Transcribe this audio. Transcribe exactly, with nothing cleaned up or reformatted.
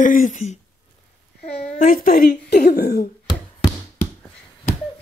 Where is he? Where's Buddy? Peekaboo.